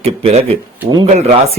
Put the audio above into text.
பிறகு உங்கள் ராசி.